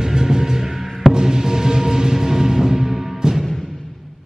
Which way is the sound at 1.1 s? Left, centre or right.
Centre.